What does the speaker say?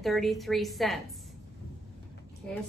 33 cents. Okay,